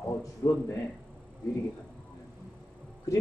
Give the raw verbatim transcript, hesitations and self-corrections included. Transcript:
어, 줄었네. 느리게 가네.